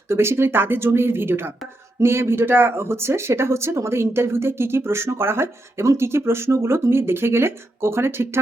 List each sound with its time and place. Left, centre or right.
0.1 s speech: right